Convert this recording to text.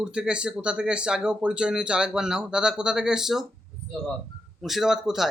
দূর থেকে এসছে, কোথা থেকে এসছে আগেও পরিচয় নিয়েছো, আরেকবার নাও। দাদা কোথা থেকে এসছো? মুর্শিদাবাদ। কোথায়?